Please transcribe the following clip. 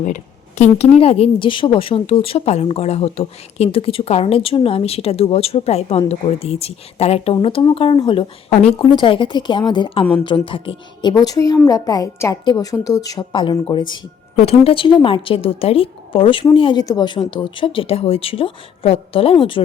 কিঙ্কিনির আগে নিজস্ব বসন্ত উৎসব পালন করা হতো, কিন্তু কিছু কারণের জন্য আমি সেটা 2 বছর প্রায় বন্ধ করে দিয়েছি। তার একটা অন্যতম কারণ হলো অনেকগুলো জায়গা থেকে আমাদের আমন্ত্রণ থাকে। এবছরই আমরা প্রায় 4টে বসন্ত উৎসব পালন করেছি। প্রথমটা ছিল মার্চের 2 তারিখ, পরশমণি আয়োজিত বসন্ত উৎসব, যেটা হয়েছিল রথতলা নজরুল।